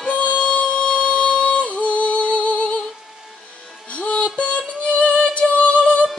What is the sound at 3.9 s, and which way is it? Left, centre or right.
Music, left.